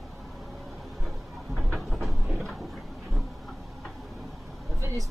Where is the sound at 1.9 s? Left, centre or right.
Centre.